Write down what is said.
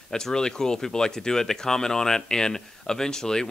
That's really cool. People like to do it. They comment on it, and eventually,